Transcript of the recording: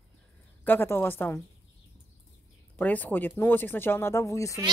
Как это у вас там происходит? Носик сначала надо высунуть.